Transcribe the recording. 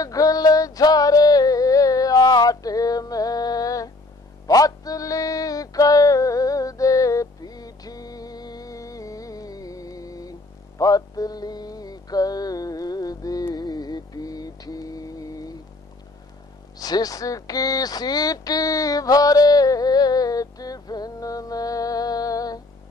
घुल झरे आटे में, पतली कर दे पीठी, पतली कर दे पीठी। सिसकी सीटी भरे टिफिन में।